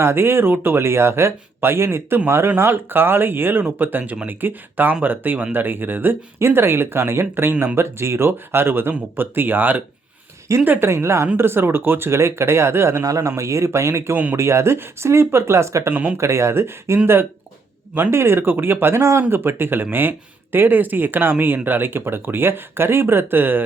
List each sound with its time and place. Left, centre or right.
0.0 s speech: right
3.9 s speech: right
10.8 s speech: right
13.1 s speech: right
15.9 s speech: right
16.1 s speech: right